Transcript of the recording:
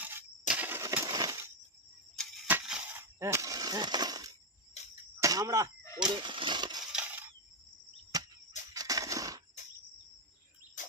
ஆமாடா போடு.